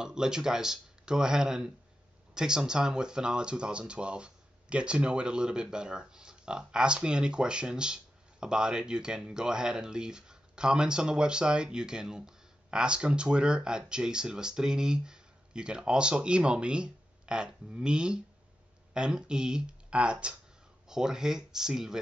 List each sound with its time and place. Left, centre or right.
0.0 s speech: centre
20.9 s speech: centre